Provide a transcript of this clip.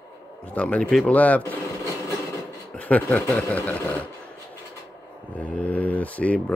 There's not many people left. See,